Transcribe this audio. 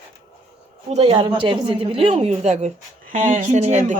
Bu da yarım ceviziydi biliyor musun Yurdagül? He. Senin elinde.